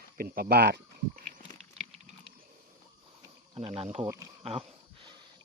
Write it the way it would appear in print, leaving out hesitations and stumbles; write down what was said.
เป็นปลาบาด อันนั้นโพดเอา